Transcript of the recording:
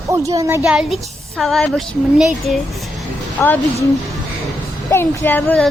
Ocağına geldik. Saraybaşı mı neydi? Abicim benimkiler burada.